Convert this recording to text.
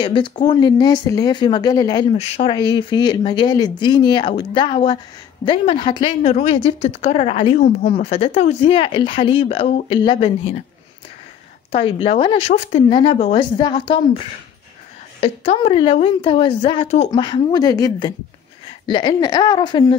بتكون للناس اللي هي في مجال العلم الشرعي، في المجال الديني أو الدعوة، دايما هتلاقي ان الرؤية دي بتتكرر عليهم هم، فده توزيع الحليب أو اللبن هنا. طيب لو أنا شفت ان أنا بوزع تمر، التمر لو انت وزعته محمودة جدا، لأن اعرف ان